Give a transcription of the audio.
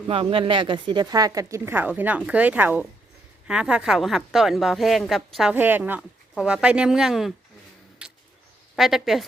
มอบเงินแล้วก็สิได้พากันกินข้าวพี่น้องเคยเฒ่า หาผ้าขาวหับต้อนบ่อแพงกับสาวแพงเนาะเพราะว่าไปในเมือง ไปตั้งแต่